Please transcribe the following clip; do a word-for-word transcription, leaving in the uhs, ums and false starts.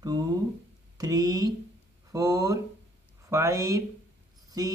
Two, three, four, five, six.